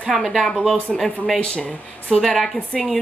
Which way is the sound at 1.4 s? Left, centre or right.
Left.